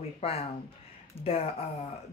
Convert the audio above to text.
We found the